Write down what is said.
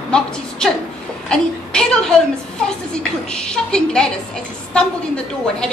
Knocked his chin, and he pedaled home as fast as he could, shocking Gladys as he stumbled in the door and had